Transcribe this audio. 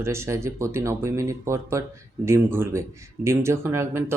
সাহায্যে প্রতি 90 মিনিট পর পর ডিম ঘুরবে। ডিম যখন রাখবেন।